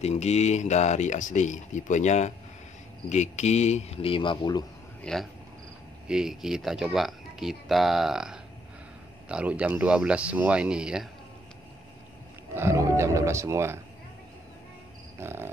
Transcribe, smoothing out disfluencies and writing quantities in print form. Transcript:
Tinggi dari asli, tipenya GQ 50 ya. Oke, kita coba, kita taruh jam 12 semua ini ya. Taruh jam 12 semua. Nah,